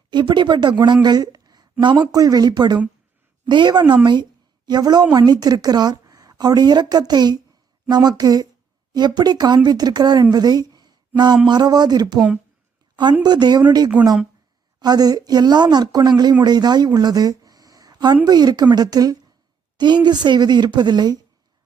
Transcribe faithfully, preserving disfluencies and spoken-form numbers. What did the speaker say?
இப்படிப்பட்ட குணங்கள் நமக்குள் வெளிப்படும். தேவன் நம்மை எவ்வளோ மன்னித்திருக்கிறார், அவருடைய இரக்கத்தை நமக்கு எப்படி காண்பித்திருக்கிறார் என்பதை நாம் மறவாதிருப்போம். அன்பு தேவனுடைய குணம். அது எல்லா நற்குணங்களையும் உடையதாய் உள்ளது. அன்பு இருக்கும் இடத்தில் தீங்கு செய்வது இருப்பதில்லை.